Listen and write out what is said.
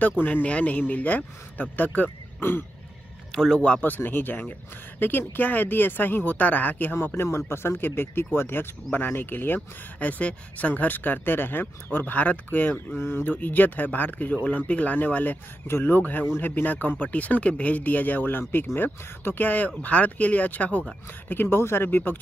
तक उन्हें न्याय नहीं मिल जाए तब तक वो लोग वापस नहीं जाएंगे। लेकिन क्या यदि ऐसा ही होता रहा कि हम अपने मनपसंद के व्यक्ति को अध्यक्ष बनाने के लिए ऐसे संघर्ष करते रहें और भारत के जो इज्जत है, भारत के जो ओलंपिक लाने वाले जो लोग हैं उन्हें बिना कंपटीशन के भेज दिया जाए ओलंपिक में, तो क्या ये भारत के लिए अच्छा होगा? लेकिन बहुत सारे विपक्ष।